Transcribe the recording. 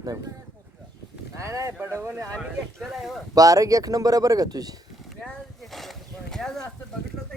नाही. नाही नाही, बडवणे आम्ही घेतलेलं आहे हो. बारक एक नंबर आहे बरं का तुझी. म्याज घेतलं, पण म्याज असं बघितलं.